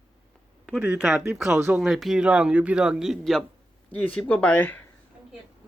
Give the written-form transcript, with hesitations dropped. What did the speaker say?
พอดีถาติบเข่าส่งให้พี่น้องอยู่พี่น้องเหยียบ20กว่าใบ มันเฮ็ด